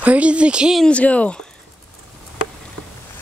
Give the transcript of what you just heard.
Where did the kittens go?